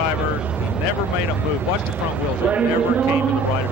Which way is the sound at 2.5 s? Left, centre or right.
Right.